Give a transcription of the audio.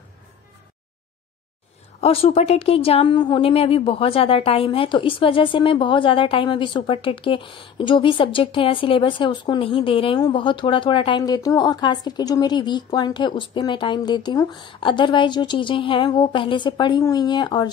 और super TET के exam होने में अभी बहुत ज़्यादा टाइम है, तो इस वजह से मैं बहुत ज़्यादा टाइम अभी सुपर टेट के जो भी सब्जेक्ट है या सिलेबस है उसको नहीं दे रही हूँ, बहुत थोड़ा थोड़ा टाइम देती हूँ और ख़ास करके जो मेरी वीक पॉइंट है उस पर मैं टाइम देती हूँ। अदरवाइज जो चीज़ें हैं वो पहले से पढ़ी हुई हैं और।